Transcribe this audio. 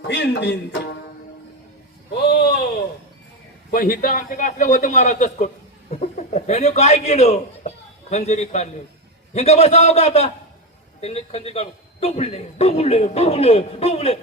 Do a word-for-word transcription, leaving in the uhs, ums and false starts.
भिन भिन भिन. हो, पण हिथं आमच्या का असलं होतं महाराज दसकोट. त्याने काय केलं? खंजेरी काढली. हे का बसावं का आता? त्यांनी खंजेरी काढून डुबले डुबले डुबले डुबले.